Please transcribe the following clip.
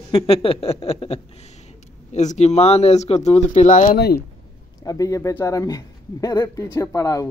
इसकी माँ ने इसको दूध पिलाया नहीं, अभी ये बेचारा मेरे पीछे पड़ा हुआ।